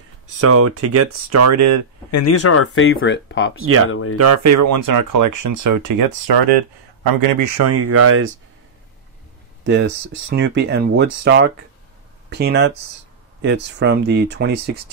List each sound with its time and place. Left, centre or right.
0.4 s speech: right
2.0 s speech: left
4.2 s speech: right
10.3 s speech: right